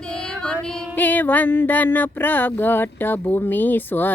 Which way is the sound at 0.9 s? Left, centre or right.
Left.